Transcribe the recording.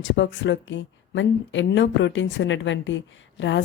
బాక్స్లోకి ఎన్నో ప్రోటీన్స్ ఉన్నటువంటి.